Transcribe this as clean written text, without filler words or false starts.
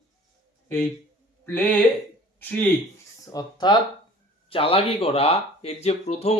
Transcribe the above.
এই play tricks অর্থাৎ চালাকি করা, এর যে প্রথম